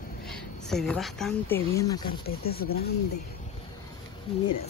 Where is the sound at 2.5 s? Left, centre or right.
Left.